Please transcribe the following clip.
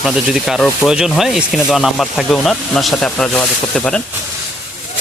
আপনাদের যদি কারোর প্রয়োজন হয়, স্ক্রিনে দেওয়া নাম্বার থাকবে ওনার সাথে আপনারা যোগাযোগ করতে পারেন।